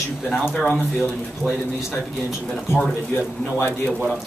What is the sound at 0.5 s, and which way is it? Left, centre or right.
Speech, centre.